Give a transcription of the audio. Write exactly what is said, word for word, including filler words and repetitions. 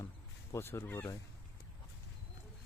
প্রচুর বড়ই।